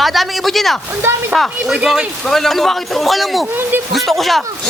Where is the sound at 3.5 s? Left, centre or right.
Right.